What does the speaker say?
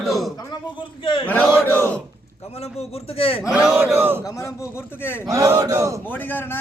కమలం పువ్వు గుర్తుకే. కమలం పువ్వు గుర్తుకే. కమలం పువ్వు గుర్తుకే. మోడీ గారి.